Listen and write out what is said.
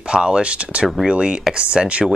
Polished to really accentuate.